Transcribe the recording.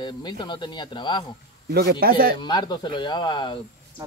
Milton no tenía trabajo. Lo que pasa que Marto se lo llevaba.